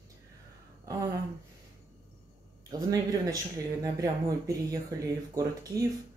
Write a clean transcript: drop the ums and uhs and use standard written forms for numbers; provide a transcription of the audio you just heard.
В ноябре, в начале ноября мы переехали в город Киев.